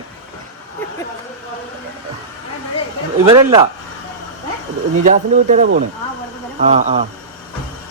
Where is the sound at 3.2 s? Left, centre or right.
Centre.